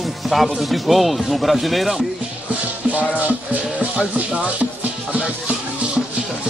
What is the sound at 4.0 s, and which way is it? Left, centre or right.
Speech, centre.